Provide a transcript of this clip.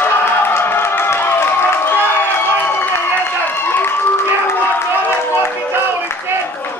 Majmune jedan! Jebote, ovaj ko ti dao licencu!